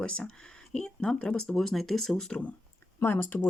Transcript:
І нам треба з тобою знайти силу струму. Маємо з тобою.